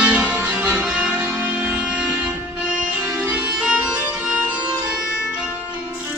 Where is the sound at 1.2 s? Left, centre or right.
Right.